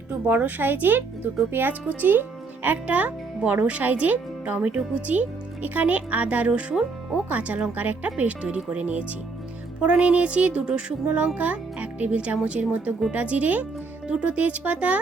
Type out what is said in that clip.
একটু বড় সাইজের দুটো পেঁয়াজ কুচি, একটা বড় সাইজের টমেটো কুচি, এখানে আদা রসুন ও কাঁচা লঙ্কার একটা পেস্ট তৈরি করে নিয়েছি। ফোড়নে নিয়েছি দুটো শুকনো লঙ্কা, 1 টেবিল চামচের মতো গোটা জিরে, দুটো তেজপাতা।